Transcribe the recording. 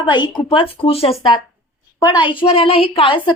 बाई खूपच खुश असतात. पण ऐश्वर्याला हे काळं.